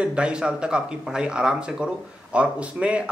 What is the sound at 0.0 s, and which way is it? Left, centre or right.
A man's voice, centre.